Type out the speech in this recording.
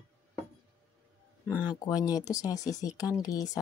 Nah, kuahnya itu saya sisihkan di